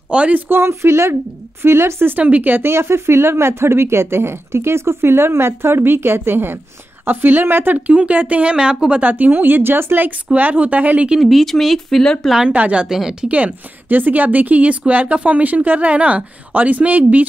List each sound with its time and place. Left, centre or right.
0.1 s speech: centre
0.5 s a woman's voice: right
11.1 s speech: centre
12.3 s speech: centre
12.5 s speech: right
12.8 s speech: centre
13.3 s speech: right